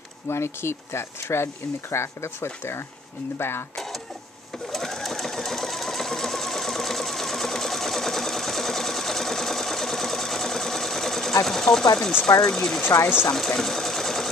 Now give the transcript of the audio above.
You want to keep that thread in the crack of the foot there, in the back. I hope I've inspired you to try something.